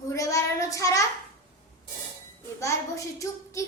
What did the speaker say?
ঘুরে বেড়ানো ছাড়া। এবার বসে চুপটি।